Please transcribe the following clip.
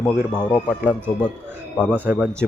धर्मवीर भाऊराव पाटलांसोबत बाबासाहेबांचे.